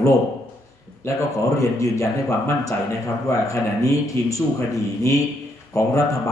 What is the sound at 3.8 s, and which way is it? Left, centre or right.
Speech, left.